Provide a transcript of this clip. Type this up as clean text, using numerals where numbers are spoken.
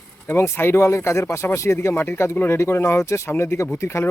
এবং সাইড ওয়ালের কাজের পাশাপাশি এদিকে মাটির কাজগুলো রেডি করে নেওয়া হচ্ছে। সামনের দিকে ভূতির খালের।